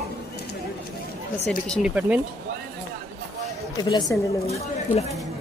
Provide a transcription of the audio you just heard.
আছে education department, এইফালে central library.